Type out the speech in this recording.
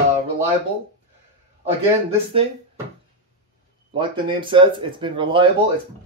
Reliable. Again, this thing, like the name says, it's been reliable. It's